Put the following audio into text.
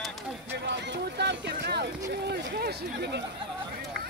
Putarke, bravo.